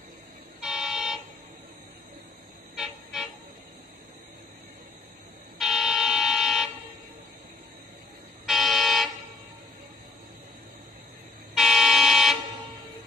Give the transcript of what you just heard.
(no speech)